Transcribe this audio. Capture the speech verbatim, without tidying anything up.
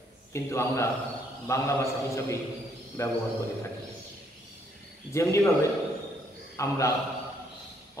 কিন্তু আমরা বাংলা ভাষা হিসাবেই ব্যবহার করে থাকি। যেমনিভাবে আমরা।